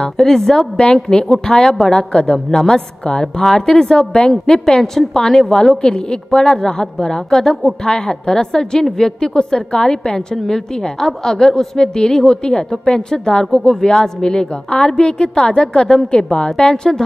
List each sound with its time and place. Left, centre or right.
0.0 s a woman's voice: centre
5.8 s a woman's voice: centre